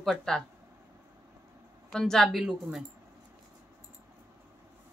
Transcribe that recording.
दुपट्टा Punjabi look में।